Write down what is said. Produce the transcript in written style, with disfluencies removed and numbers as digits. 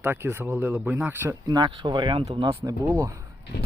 Так і завалили, бо інакшого варіанту в нас не було.